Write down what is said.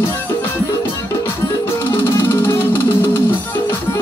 (no speech)